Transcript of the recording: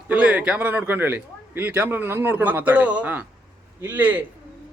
ಇಲ್ಲಿ ಕ್ಯಾಮ್ರಾ ನೋಡ್ಕೊಂಡು ಹೇಳಿ, ಇಲ್ಲಿ ಕ್ಯಾಮ್ರಾ ನನ್ನ ನೋಡ್ಕೊಂಡು ಮಾತಾಡಿ. ಇಲ್ಲಿ.